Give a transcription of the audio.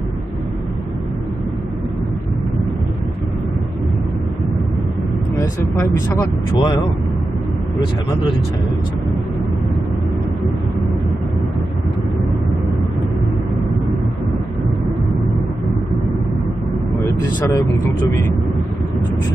SM5 차가 좋아요. 원래 잘 만들어진 차예요, 이 차가. LPG 차량의 공통점이 좀